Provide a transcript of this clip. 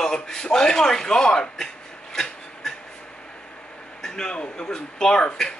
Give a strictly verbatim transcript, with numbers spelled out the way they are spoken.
Oh my god. No, it was barf.